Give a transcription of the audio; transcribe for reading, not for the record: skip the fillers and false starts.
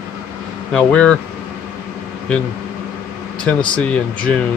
Now we're in Tennessee in June.